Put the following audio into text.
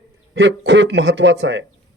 हे खूप महत्वाचं आहे.